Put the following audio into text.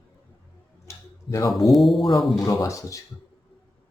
내가 뭐라고 물어봤어, 지금?